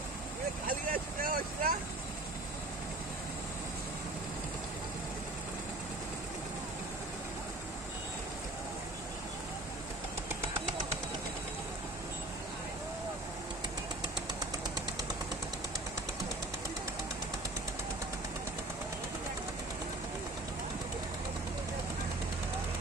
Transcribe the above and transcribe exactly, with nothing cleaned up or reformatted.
খালি আছে।